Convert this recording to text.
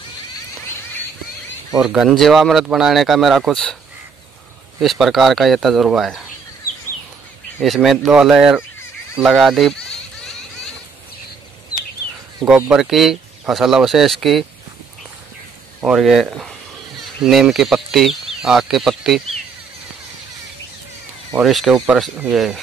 और घन जीवामृत बनाने का मेरा कुछ इस प्रकार का ये तजुर्बा है। इसमें 2 लेयर लगा दी गोबर की, फसल अवशेष की और ये नीम की पत्ती, आग की पत्ती, और इसके ऊपर ये।